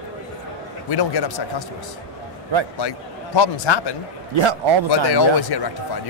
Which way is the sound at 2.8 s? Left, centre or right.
Left.